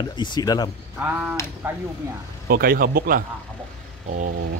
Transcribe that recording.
Ada isi dalam. Ah, itu kayu punya. Oh, kayu habuk lah. Ah, habuk. Oh.